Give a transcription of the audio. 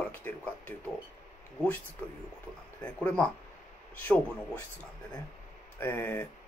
から来てるかっていうと、五室ということなんでね、これまあ勝負の五室なんでね。